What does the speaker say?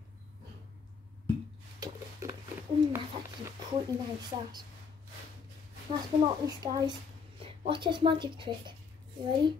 That's actually pretty nice, that. Last but not least, guys, watch this magic trick. You ready?